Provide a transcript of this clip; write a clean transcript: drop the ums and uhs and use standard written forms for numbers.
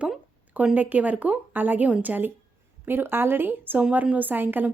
కొండెక్కే వరకు అలాగే ఉంచాలి. మీరు ఆల్రెడీ సోమవారం రోజు సాయంకాలం.